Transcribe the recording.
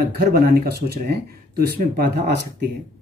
घर बनाने का सोच रहे हैं तो इसमें बाधा आ सकती है।